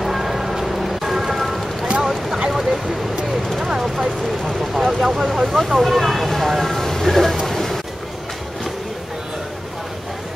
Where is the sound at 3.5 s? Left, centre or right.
Centre.